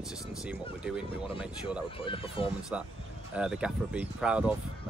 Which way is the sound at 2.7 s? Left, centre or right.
Centre.